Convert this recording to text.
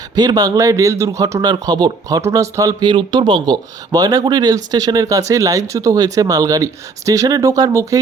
ফের বাংলায় রেল দুর্ঘটনার খবর। ঘটনাস্থল ফের উত্তরবঙ্গ। ময়নাগুড়ি রেল স্টেশনের কাছে লাইনচ্যুত হয়েছে মালগাড়ি। স্টেশনে ঢোকার মুখেই।